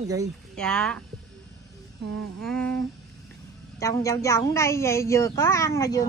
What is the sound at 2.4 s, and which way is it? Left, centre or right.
Speech, centre.